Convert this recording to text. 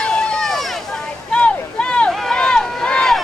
Go, go, go, go!